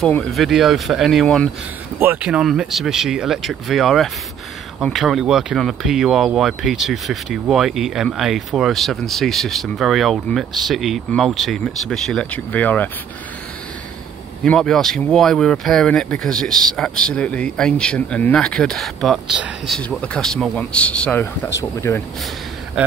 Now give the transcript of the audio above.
Informative video for anyone working on Mitsubishi Electric VRF. I'm currently working on a PURY P250 YEMA 407C system, very old City Multi Mitsubishi Electric VRF. You might be asking why we're repairing it, because it's absolutely ancient and knackered, but this is what the customer wants, so that's what we're doing.